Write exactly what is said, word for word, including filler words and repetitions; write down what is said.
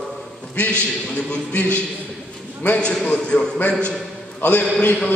В більших вони будуть більші, в менших колективах менші. Але як приїхали.